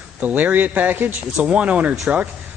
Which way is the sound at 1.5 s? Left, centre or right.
Right.